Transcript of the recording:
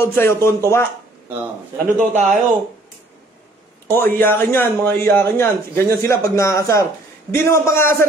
Sa'yo, tuwan-tuwa. Ano daw tayo? Oh, iyakin yan, mga iyakin yan. Ganyan sila pag naasar. Di naman pang-aasar.